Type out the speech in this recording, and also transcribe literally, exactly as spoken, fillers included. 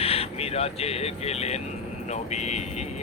মিরাজে গেলেন নবী।